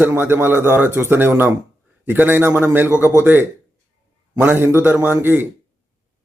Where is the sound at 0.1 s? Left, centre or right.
Right.